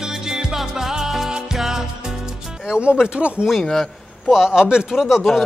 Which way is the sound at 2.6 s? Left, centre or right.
Right.